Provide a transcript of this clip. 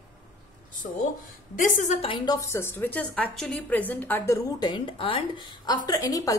So this is a kind of cyst which is actually present at the root end, and after any